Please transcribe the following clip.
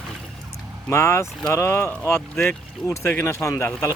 মাছ ধরো অর্ধেক উঠছে কিনা সন্দেহ আছে, তাহলে।